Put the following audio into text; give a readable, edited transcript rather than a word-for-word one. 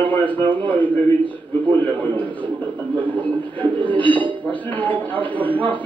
Самое основное, это ведь вы поняли мою мысль. Спасибо вам.